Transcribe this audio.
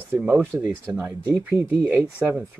Through most of these tonight. DPD 873.